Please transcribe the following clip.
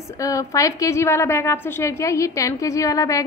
5 kg वाला bag आपसे share किया, ये 10 kg वाला बैग।